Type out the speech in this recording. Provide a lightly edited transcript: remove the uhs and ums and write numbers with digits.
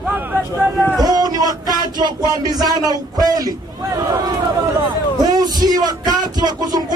Huu ni wakati wa kuambizana ukweli. Huu si wakati wa kuzungumza.